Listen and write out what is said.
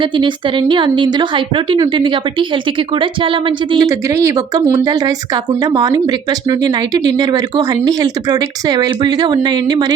తినేస్తారండి. And ఇందులో high protein ఉంటుంది కాబట్టి హెల్త్ కి కూడా చాలా మంచిది. ఈ దగ్గర ఈ ఒక్క మూంగ్ దాల్ రైస్ కాకుండా మార్నింగ్ బ్రేక్ఫాస్ట్ నుండి నైట్ డిన్నర్ వరకు అన్ని health products available గా ఉన్నాయండి. మరి.